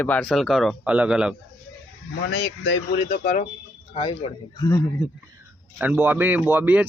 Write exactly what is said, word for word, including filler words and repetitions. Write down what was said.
Parcel કરો અલગ અલગ. મને એક દહીંપુરી તો કરો, ખાવી પડશે. અને બોબી બોબીએ.